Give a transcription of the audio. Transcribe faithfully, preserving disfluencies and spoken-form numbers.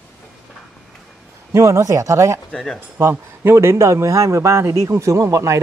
Nhưng mà nó rẻ thật anh ạ. Rẻ nhỉ? Vâng, nhưng mà đến đời mười hai, mười ba thì đi không sướng bằng bọn này.